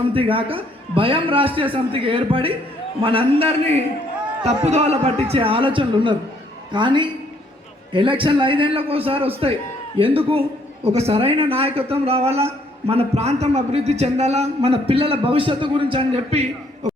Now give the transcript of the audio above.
సమితి కాక భయం రాష్ట్రీయ సమితికి ఏర్పడి మనందరినీ తప్పుదోవల పట్టించే ఆలోచనలు ఉన్నారు. కానీ ఎలక్షన్లు 5 ఏళ్ళకు ఒకసారి వస్తాయి. ఎందుకు? ఒక సరైన నాయకత్వం రావాలా, మన ప్రాంతం అభివృద్ధి చెందాలా, మన పిల్లల భవిష్యత్తు గురించి అని చెప్పి.